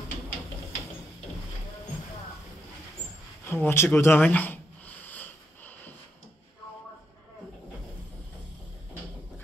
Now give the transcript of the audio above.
I'll watch it go down.